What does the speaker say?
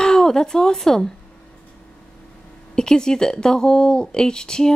Wow, that's awesome. It gives you the whole HTML.